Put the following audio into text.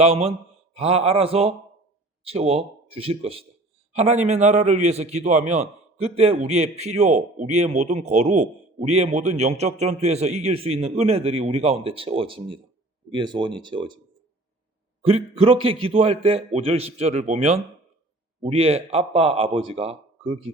다음은 다 알아서 채워 주실 것이다. 하나님의 나라를 위해서 기도하면 그때 우리의 필요, 우리의 모든 거룩, 우리의 모든 영적 전투에서 이길 수 있는 은혜들이 우리 가운데 채워집니다. 우리의 소원이 채워집니다. 그렇게 기도할 때 5절 10절을 보면 우리의 아빠 아버지가 그